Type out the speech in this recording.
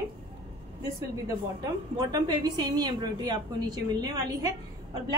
This will be the bottom. Bottom पे भी same ही embroidery आपको नीचे मिलने वाली है और ब्लैक।